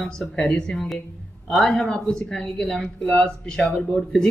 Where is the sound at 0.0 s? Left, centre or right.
Centre.